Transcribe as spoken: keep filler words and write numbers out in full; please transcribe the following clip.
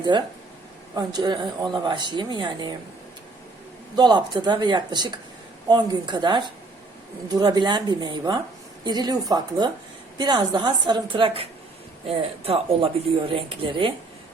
Önce ona başlayayım. Yani dolapta da ve yaklaşık on gün kadar durabilen bir meyve. İrili ufaklı, biraz daha sarımtırak e, ta olabiliyor renkleri.